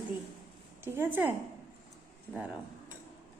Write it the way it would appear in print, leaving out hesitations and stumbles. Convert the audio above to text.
ঠিক আছে, দাঁড়াও।